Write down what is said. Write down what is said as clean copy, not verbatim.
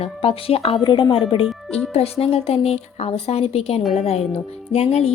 പക്ഷേ അവരുടെ മറുപടി ഈ പ്രശ്നങ്ങൾ തന്നെ അവസാനിപ്പിക്കാനുള്ളതായിരുന്നു. ഞങ്ങൾ ഈ